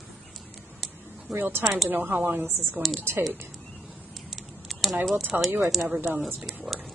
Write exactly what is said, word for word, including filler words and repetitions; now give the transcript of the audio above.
Real time to know how long this is going to take. And I will tell you, I've never done this before.